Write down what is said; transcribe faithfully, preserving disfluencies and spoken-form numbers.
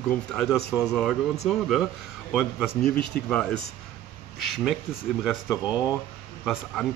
Altersvorsorge und so. Ne? Und was mir wichtig war, ist, schmeckt es im Restaurant, was